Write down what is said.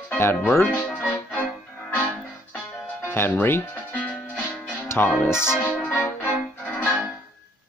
Edward, Henry, Thomas.